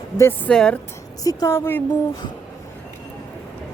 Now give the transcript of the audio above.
Десерт цікавий був.